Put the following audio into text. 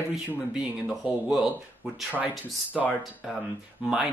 Every human being in the whole world would try to start mining.